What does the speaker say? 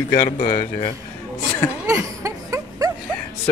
You got a buzz, yeah.